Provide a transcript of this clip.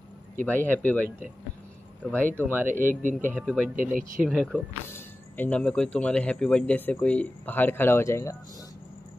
कि भाई happy birthday. तो भाई तुम्हारे एक दिन के हैप्पी बर्थडे नहीं चाहिए मेरे को, एंड ना मैं कोई तुम्हारे हैप्पी बर्थडे से कोई पहाड़ खड़ा हो जाएगा।